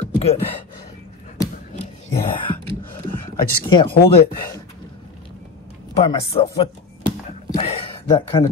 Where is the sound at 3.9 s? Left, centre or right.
Left.